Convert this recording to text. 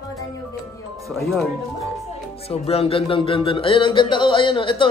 So, ayun. Sobrang gandang-ganda. Ayan, ang ganda. Oh, ayan oh. Ito,